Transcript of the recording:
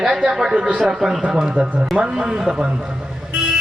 जगाच्या पाठी दुसरा पंथ कोणताच नाही. श्रीमंत पंथ.